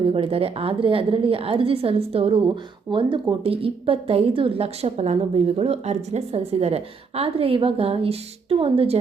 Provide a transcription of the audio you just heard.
ಫಲಾನುಭವಿಗಳಿದ್ದಾರೆ. ಆದರೆ ಅದರಲ್ಲಿ ಅರ್ಜಿ ಸಲ್ಲಿಸಿದವರು 1 ಕೋಟಿ 25 ಲಕ್ಷ ಫಲಾನುಭವಿಗಳು ಅರ್ಜಿನ ಸಲ್ಲಿಸಿದ್ದಾರೆ. ಆದರೆ ಇವಾಗ ಇಷ್ಟು ಒಂದು ಜನ.